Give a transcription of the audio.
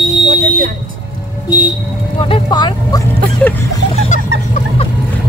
Water plant. Water park.